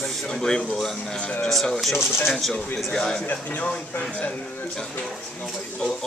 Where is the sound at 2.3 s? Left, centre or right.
Centre.